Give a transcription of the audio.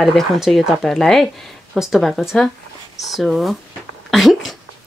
देखाउँछु यो तपाईँहरूलाई है, कस्तो भएको छ। सो।